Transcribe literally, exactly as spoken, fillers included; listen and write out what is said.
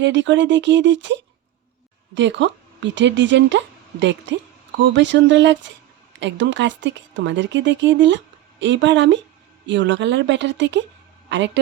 Ready করে দেখিয়ে দিচ্ছি। দেখো, পিঠের ডিজাইনটা দেখতে খুবই সুন্দর লাগছে। একদম কাছ থেকে তোমাদেরকে দেখিয়ে দিলাম। এইবার আমি yellow colour batter থেকে আরেকটা।